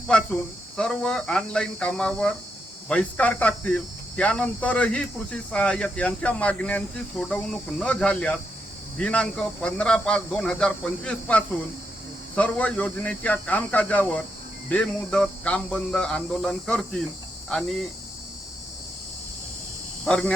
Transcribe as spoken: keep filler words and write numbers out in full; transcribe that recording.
पासून सर्व ऑनलाईन कामावर बहिष्कार टाकतील. त्यानंतरही कृषी सहाय्यक यांच्या मागण्यांची सोडवणूक न झाल्यास दिनांक पंधरा पाच दोन हजार पंचवीस पासून सर्व योजनेच्या कामकाजावर बेमुदत काम बंद आंदोलन करतील आणि करण्या.